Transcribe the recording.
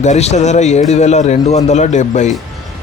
గరిష్ట ధర 7,270.